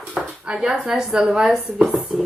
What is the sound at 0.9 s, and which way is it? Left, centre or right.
Speech, centre.